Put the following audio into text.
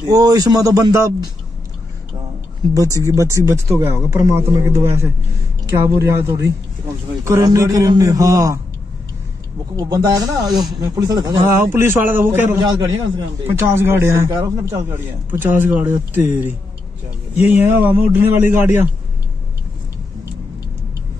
वो इसमें तो बंदा बच तो गया होगा परमात्मा की दुआ से। क्या बुरी हालत हो रही करने करने। हाँ वो बंदा आया था ना, जो पुलिस वाला था। हाँ पुलिस वाला था, वो कह रहा था 50 गाड़ियां कम से कम, 50 गाड़ियां हैं। उसने 50 गाड़ियां, 50 गाड़ियां तेरी। यही है हवा में उड़ने वाली गाड़ियां।